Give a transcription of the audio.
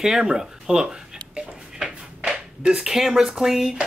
Camera. Hold on. This camera's clean.